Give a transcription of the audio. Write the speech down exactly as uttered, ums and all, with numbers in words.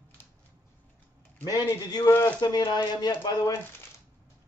Manny, did you uh, send me an I M yet, by the way?